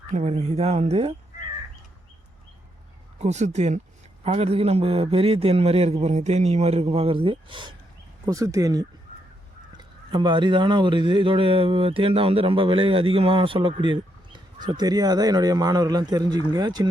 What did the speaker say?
இந்த பாருங்க, இதான் வந்து கொசு தேன். பார்க்குறதுக்கு நம்ம பெரிய தேன் மாதிரியே இருக்குது பாருங்கள், தேனி மாதிரி இருக்குது பார்க்குறதுக்கு. கொசு தேனி ரொம்ப அரிதான ஒரு இது. இதோடைய தேன் தான் வந்து ரொம்ப விலை அதிகமாக சொல்லக்கூடியது. ஸோ தெரியாத என்னுடைய மாணவர்கள்லாம் தெரிஞ்சுக்கங்க. சின்ன.